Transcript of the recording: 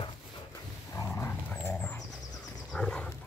(no speech)